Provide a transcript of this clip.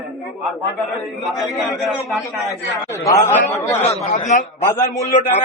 আর বাজারে বাজার মূল্য।